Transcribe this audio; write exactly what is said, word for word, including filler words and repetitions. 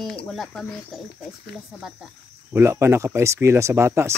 Wala pa may ka-eskwela sa bata. Wala pa nakapaeskwela sa bata.